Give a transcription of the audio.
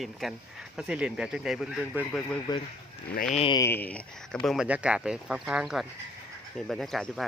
ล่นกัน เขาสิเล่นแบบจั่งใด เบิ่ง เบิ่ง เบิ่ง เบิ่ง เบิ่ง เบิ่ง นี่ ก็เบิ่งบรรยากาศไปฟังๆ ก่อน นี่บรรยากาศอยู่บ้าน